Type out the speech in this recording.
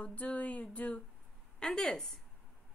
Do you do? And this?